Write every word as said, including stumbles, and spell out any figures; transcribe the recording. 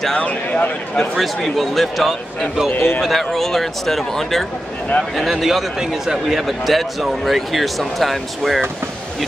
Down, the Frisbee will lift up and go over that roller instead of under. And then the other thing is that we have a dead zone right here sometimes where you